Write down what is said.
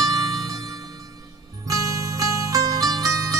(no speech)